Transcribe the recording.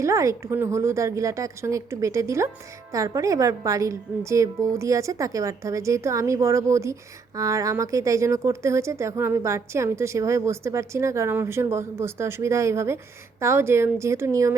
আর একটুখানি হলুদ আর গিলাটা একসঙ্গে একটু বেটে দিল। তারপরে এবার বাড়ির যে বৌদি আছে তাকে বাটতে হবে। যেহেতু আমি বড় বৌদি আর আমাকেই তাই জন্য করতে হয়েছে, তো এখন আমি বাটছি। আমি তো সেভাবে বসতে পারছি না, কারণ আমার ভীষণ বসতে অসুবিধা হয় এইভাবে। তাও যেহেতু নিয়মে।